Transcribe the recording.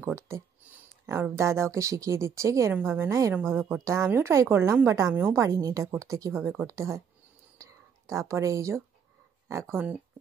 করতে। আর দাদা ওকে শিখিয়ে দিচ্ছে কি এরমভাবে না এরমভাবে করতে হয়। আমিও ট্রাই করলাম, বাট আমিও পারিনি এটা করতে, কীভাবে করতে হয়। তারপরে এই যে এখন।